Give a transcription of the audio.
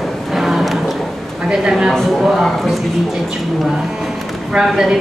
Magandang hapon po, ako si Lydia Chua from the